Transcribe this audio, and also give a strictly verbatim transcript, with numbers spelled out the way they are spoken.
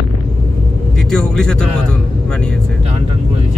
দ্বিতীয় হুগলি সেতুর মতন বানিয়েছে, টান টান করে দিয়েছে।